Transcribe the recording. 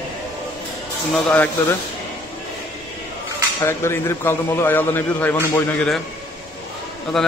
Bunlar da ayakları. Ayakları indirip kaldırmalı, ayarlanabilir hayvanın boyuna göre. Zaten.